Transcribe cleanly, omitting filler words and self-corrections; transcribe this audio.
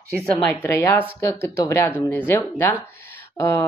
Și să mai trăiască cât o vrea Dumnezeu, da?